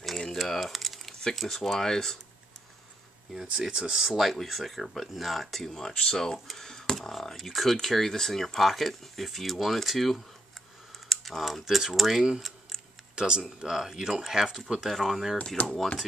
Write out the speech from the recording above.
And thickness wise, you know, it's a slightly thicker, but not too much. So you could carry this in your pocket if you wanted to. This ring doesn't, you don't have to put that on there if you don't want to.